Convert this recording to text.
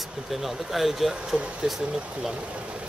Sprinterini aldık. Ayrıca çabuk testlerini kullandık.